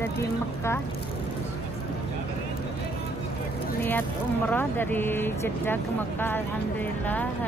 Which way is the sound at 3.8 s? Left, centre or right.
Centre.